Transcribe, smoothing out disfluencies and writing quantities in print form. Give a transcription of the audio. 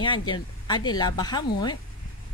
Adalah Bahamut.